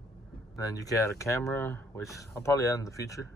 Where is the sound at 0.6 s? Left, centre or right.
Centre.